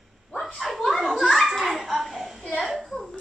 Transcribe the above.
What? What? Okay. Hello?